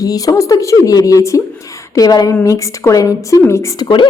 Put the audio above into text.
ঘি সমস্ত কিছুই দিয়ে দিয়েছি। তো এবার আমি মিক্সড করে নিচ্ছি। মিক্সড করে